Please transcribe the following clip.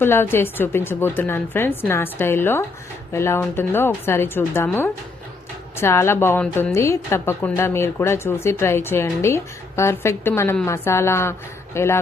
పులావ్ చేసి చూపించబోతున్నాను ఫ్రెండ్స్. నా స్టైల్లో ఎలా ఉంటుందో ఒకసారి చూద్దాము. చాలా బాగుంటుంది, తప్పకుండా మీరు కూడా చూసి ట్రై చేయండి. పర్ఫెక్ట్ మనం మసాలా ఎలా